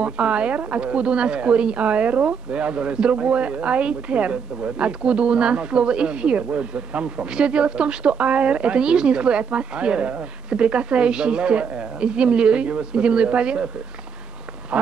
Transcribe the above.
Аэр, откуда у нас корень аэро, другое аитер, откуда у нас слово эфир. Все дело в том, что аэр — это нижний слой атмосферы, соприкасающийся с землей, земной поверхностью.